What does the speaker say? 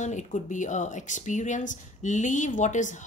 it could be a experience. Leave what is